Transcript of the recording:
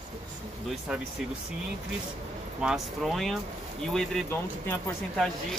Dois travesseiros simples, com as fronhas e o edredom que tem a porcentagem de